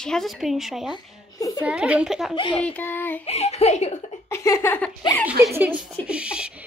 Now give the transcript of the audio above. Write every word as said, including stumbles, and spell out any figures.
She has a spoon, Shreya. So, Okay, do you want to put that on the Here you go. Shh.